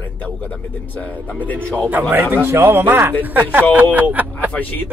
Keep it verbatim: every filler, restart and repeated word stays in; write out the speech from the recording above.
trenta-u, que també tens, eh, també tens show per la tarda. També Tinc show, home. Tens, tens show afegit.